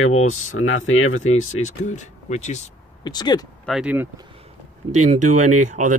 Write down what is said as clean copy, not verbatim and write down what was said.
Cables, nothing, everything is good, which is good. I didn't do any other